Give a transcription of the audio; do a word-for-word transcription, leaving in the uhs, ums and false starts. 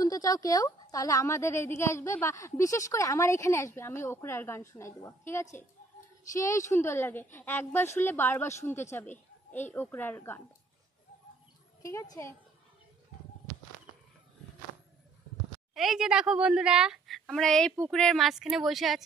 শুনতে চাও কেউ তাহলে আমাদের এইদিকে আসবে, বা বিশেষ করে আমার এখানে আসবে, আমি ওকরার গান শোনাই দেবো, ঠিক আছে? সেই সুন্দর লাগে, একবার শুনলে বারবার শুনতে চাবে এই ওকরার গান, ঠিক আছে? এই যে দেখো বন্ধুরা, আমরা এই পুকুরের মাঝখানে বসে আছি।